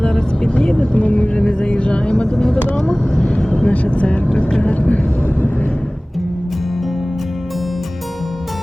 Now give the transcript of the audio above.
Зараз під'їде, тому ми вже не заїжджаємо до них додому. Наша церква гарна.